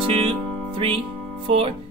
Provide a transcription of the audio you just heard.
2, 3, 4.